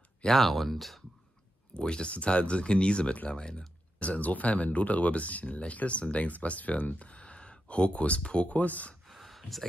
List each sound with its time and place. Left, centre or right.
0.3 s speech: centre
1.8 s speech: left
4.0 s speech: left
9.0 s a sound: centre